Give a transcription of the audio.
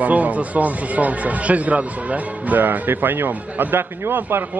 Солнце, солнце, солнце. 6 градусов, да? Да, кайфанем. Отдохнем пару.